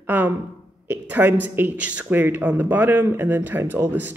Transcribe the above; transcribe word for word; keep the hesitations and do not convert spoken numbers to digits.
Um, times h squared on the bottom, and then times all this